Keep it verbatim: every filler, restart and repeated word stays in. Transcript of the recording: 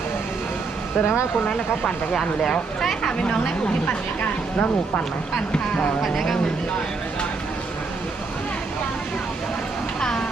แสดงว่าคนนั้นน่ะเขาปั่นจักรยานอยู่แล้ว ใช่ค่ะ เป็นน้องในกลุ่มที่ปั่นด้วยกัน แล้วหนูปั่นไหม ปั่นค่ะ อ๋อ ปั่นด้วยกันหมดเลยค่ะ